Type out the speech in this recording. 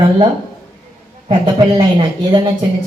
పెద్ద పిల్లలైనా ఏదైనా చిన్న.